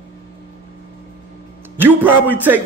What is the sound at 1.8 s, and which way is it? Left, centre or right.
Speech, centre.